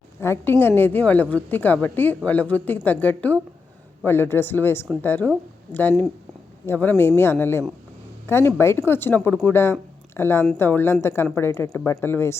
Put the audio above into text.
Acting అనేది వాళ్ళ వృత్తి కాబట్టి వాళ్ళ వృత్తికి తగ్గట్టు వాళ్ళు డ్రెస్సులు వేసుకుంటారు. దాన్ని ఎవరం ఏమీ అనలేము. కానీ బయటకు వచ్చినప్పుడు కూడా అలా అంత ఒళ్ళంతా కనపడేటట్టు బట్టలు వేసుకుని.